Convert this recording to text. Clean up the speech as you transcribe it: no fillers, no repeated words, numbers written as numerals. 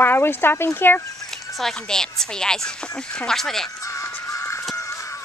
Why are we stopping here? So I can dance for you guys. Okay. Watch my dance.